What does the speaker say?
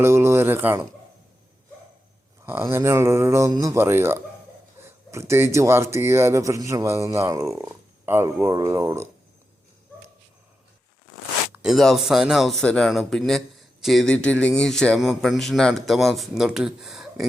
ആളുകൾ വരെ കാണും. അങ്ങനെയുള്ളവരോടൊന്ന് പറയുക, പ്രത്യേകിച്ച് വാർദ്ധക്യകാല പെൻഷൻ വാങ്ങുന്ന ആളുകളോട്. ഇത് അവസാന അവസരമാണ്. പിന്നെ ചെയ്തിട്ടില്ലെങ്കിൽ ക്ഷേമ പെൻഷൻ അടുത്ത മാസം തൊട്ട്.